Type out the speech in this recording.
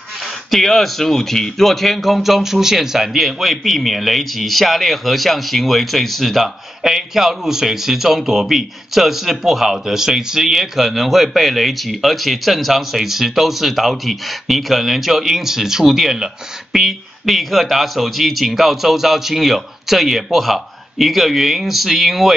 第25题，若天空中出现闪电，为避免雷击，下列何项行为最适当？A. 跳入水池中躲避，这是不好的，水池也可能会被雷击，而且正常水池都是导体，你可能就因此触电了。B. 立刻打手机警告周遭亲友，这也不好。一个原因是因为。